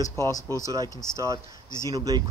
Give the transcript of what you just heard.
As possible so that I can start the Xenoblade.